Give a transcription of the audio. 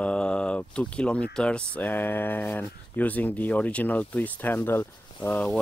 2 kilometers, and using the original twist handle.